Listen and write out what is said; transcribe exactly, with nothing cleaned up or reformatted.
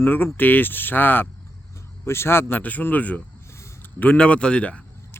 অন্যরকম টেস্ট, স্বাদ, ওই স্বাদ না, একটা সৌন্দর্য। ধন্যবাদ তাজিরা।